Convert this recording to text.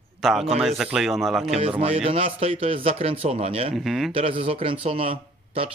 Tak, ona jest zaklejona lakiem ona jest normalnie. Na 11 to jest zakręcona, nie? Teraz jest okręcona ta.